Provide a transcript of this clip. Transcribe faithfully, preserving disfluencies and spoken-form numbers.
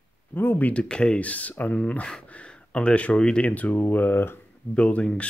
will be the case un unless you're really into uh, building.